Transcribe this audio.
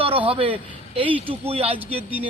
হবে, এইটুকুই আজকের দিনে।